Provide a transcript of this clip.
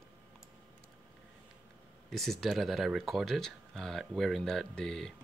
This is data that I recorded wearing the